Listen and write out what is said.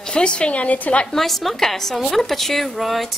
First thing, I need to light my smoker, so I'm going to put you right